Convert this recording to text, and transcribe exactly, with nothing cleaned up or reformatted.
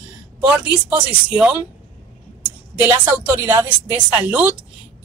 Por disposición de las autoridades de salud.